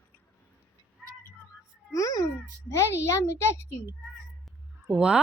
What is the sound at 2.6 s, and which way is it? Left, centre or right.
A child's voice, left.